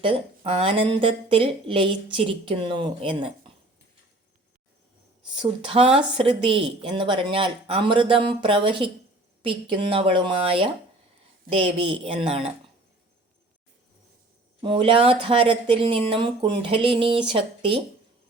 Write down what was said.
ആനന്ദത്തിൽ ലയിച്ചിരിക്കുന്നു എന്ന്. സുധാസൃതി എന്ന് പറഞ്ഞാൽ അമൃതം പ്രവഹിപ്പിക്കുന്നവളുമായ ദേവി എന്നാണ്. മൂലാധാരത്തിൽ നിന്നും കുണ്ഡലിനി ശക്തി.